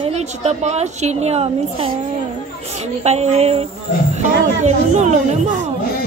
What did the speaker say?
Chỉ tao bỏ chỉ liao mình sẽไป chị nó lùn nữa mà.